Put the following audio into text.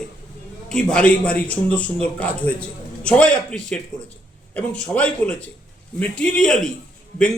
কি ভারী ভারী সুন্দর সুন্দর কাজ হয়েছে, সবাই অ্যাপ্রিসিয়েট করেছে এবং সবাই বলেছে মেটেরিয়ালি।